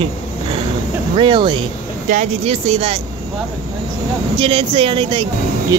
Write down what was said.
Really? Dad, did you see that? What happened? I didn't see nothing. You didn't see anything. You